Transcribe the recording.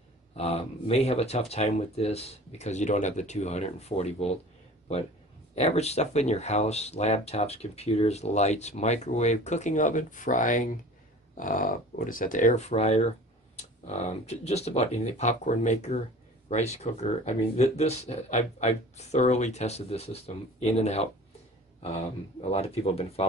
May have a tough time with this because you don't have the 240 volt, but average stuff in your house, laptops, computers, lights, microwave, cooking oven, frying, what is that, the air fryer, just about anything, popcorn maker, rice cooker. I mean, I've thoroughly tested this system in and out. A lot of people have been following.